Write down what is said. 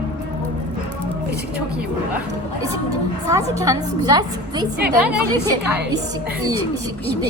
Işık çok iyi burada. Işık sadece kendisi güzel çıktığı için dedim Yani ki ışık iyi, ışık iyi.